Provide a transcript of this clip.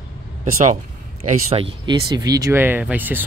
Pessoal, é isso aí. Esse vídeo vai ser só.